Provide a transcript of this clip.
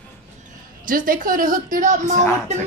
Just they could have hooked it up more with the